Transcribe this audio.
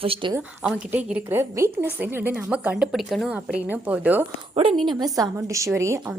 First அவன்கிட்ட இருக்கிற weakness என்னன்னு நாம கண்டுபிடிக்கணும் அப்படின்னு போதும் உடனே நம்ம சாமுண்டீஸ்வரி அவன்.